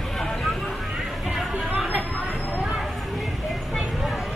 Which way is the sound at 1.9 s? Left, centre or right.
Right.